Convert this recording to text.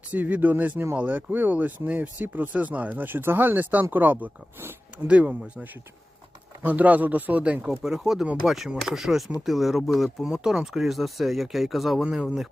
Ці відео не знімали. Як виявилось, не всі про це знають. Значить, загальний стан кораблика. Дивимось, значить. Одразу до солоденького переходимо. Бачимо, що щось мутили, робили по моторам, скоріш за все, як я і казав, вони в них.